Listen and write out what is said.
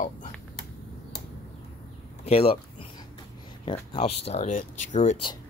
Okay, look. Here, I'll start it. Screw it.